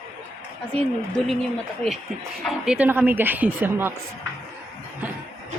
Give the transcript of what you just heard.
Kasi duling yung mata ko eh. Dito na kami, guys, sa Max.